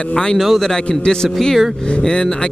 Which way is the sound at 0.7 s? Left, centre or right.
Centre.